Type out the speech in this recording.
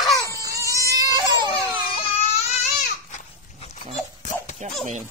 Hiăp mĭn.